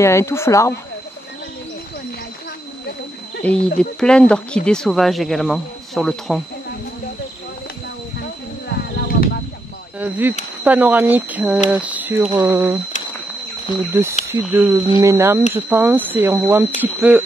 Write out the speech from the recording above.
Un étouffe l'arbre. Et il est plein d'orchidées sauvages également sur le tronc. Vue panoramique sur le dessus de Maenam, je pense, et on voit un petit peu